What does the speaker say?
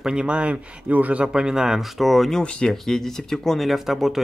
Понимаем и уже запоминаем, что не у всех есть десептиконы или автоботы.